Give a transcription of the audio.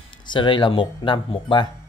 Series là 1513.